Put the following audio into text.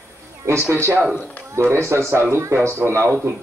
În special, doresc să-l salut pe astronautul.